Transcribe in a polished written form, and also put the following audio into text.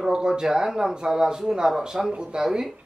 Neraka jahanam salasuna ra'san utawi.